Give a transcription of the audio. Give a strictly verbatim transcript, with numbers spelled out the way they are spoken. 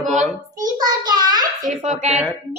Ball. C for cat. C for cat.